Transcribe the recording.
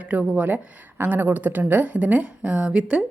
Tube പോലെ അങ്ങനെ കൊടുത്തിട്ടുണ്ട്. ഇതിന് വിത്ത്